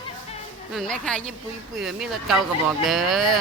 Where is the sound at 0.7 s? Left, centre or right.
Centre.